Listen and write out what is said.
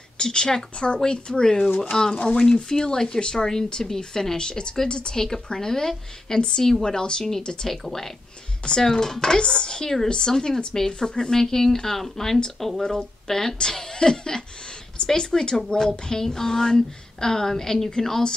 To check partway through, or when you feel like you're starting to be finished, it's good to take a print of it and see what else you need to take away. So this here is something that's made for printmaking. Mine's a little bent. It's basically to roll paint on, and you can also